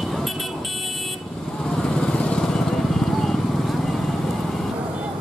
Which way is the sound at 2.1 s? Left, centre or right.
Left.